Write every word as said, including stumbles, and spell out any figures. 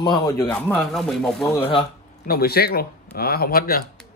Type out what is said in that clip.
Môi trường ẩm ha, nó bị mục mọi người ha, nó bị sét luôn. Đó, không hết nha.